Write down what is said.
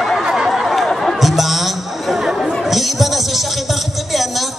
Diba? Yung iba nasa siya, bakit kami anak?